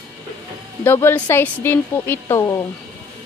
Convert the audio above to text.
Double size din po ito.